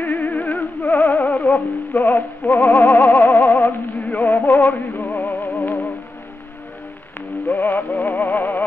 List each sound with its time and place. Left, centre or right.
0.0 s music: left
2.0 s music: left
3.3 s synthetic singing: left
4.0 s music: left
7.5 s music: left